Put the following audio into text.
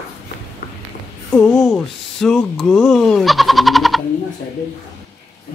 Oh, so good. Kanina, 7.